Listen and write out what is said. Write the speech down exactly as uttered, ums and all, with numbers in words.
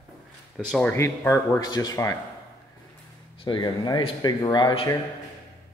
The solar heat part works just fine. So you got a nice big garage here.